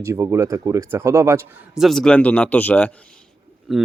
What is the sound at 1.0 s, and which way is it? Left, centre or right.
Speech, right.